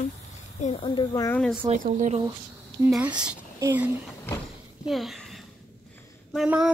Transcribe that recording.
And underground is like a little nest, and yeah. My mom.